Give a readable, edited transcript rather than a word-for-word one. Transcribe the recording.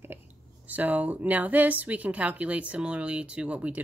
Okay, so now this we can calculate similarly to what we did